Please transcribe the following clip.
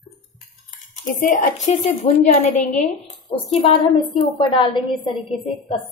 इसे अच्छे से भुन जाने देंगे। उसके बाद हम इसके ऊपर डाल देंगे इस तरीके से।